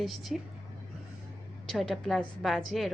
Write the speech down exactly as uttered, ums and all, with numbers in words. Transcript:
এসেছি, ছয়টা প্লাস বাজে।